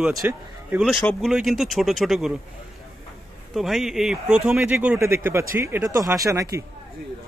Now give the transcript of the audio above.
আছে, এগুলো সবগুলোই কিন্তু ছোট ছোট গরু। তো ভাই, এই প্রথমে যে গরুটা দেখতে পাচ্ছি এটা তো হাসা নাকি?